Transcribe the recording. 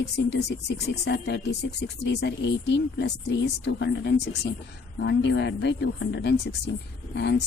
6 into 6, 6 6 are 36, 6 3 are 18 plus 3 is 216. 1 divided by 216. Answer.